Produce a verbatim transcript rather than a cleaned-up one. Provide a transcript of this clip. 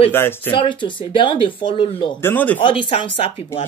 To that extent. Sorry to say, they don't dey follow law. They no dey All these Hausa people.